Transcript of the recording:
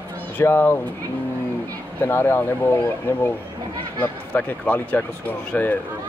Žiaľ, ten areál nebol v takej kvalite, ako sú možno, že je.